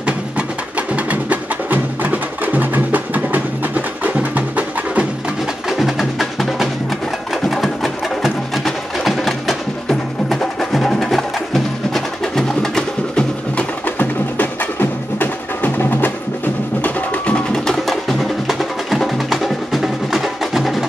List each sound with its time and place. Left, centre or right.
0.0 s music: right
5.7 s wood block: centre
7.4 s music: centre
13.8 s music: left
17.5 s music: centre